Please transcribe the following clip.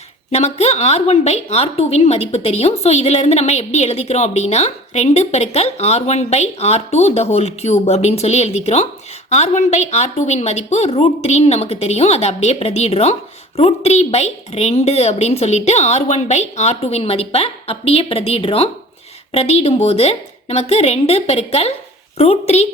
நமக்கு R1 by R2வின் மதிப்பு தெரியும். ஸோ இதிலிருந்து நம்ம எப்படி எழுதிக்கிறோம் அப்படின்னா, ரெண்டு பெருக்கல் R1 by R2 the whole cube அப்படின்னு சொல்லி எழுதிக்கிறோம். R1 by R2வின் மதிப்பு ரூட் த்ரீன்னு நமக்கு தெரியும். அதை அப்படியே பிரதிடுறோம். Root three by ரெண்டு அப்படின்னு சொல்லிட்டு R one by R டூவின் மதிப்பை அப்படியே பிரதிடுறோம். பிரதியிடும்போது நமக்கு ரெண்டு பெருக்கல் ரூட் த்ரீ.